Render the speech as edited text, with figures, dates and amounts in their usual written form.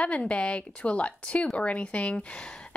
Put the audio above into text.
7 bag to a LUT 2 or anything.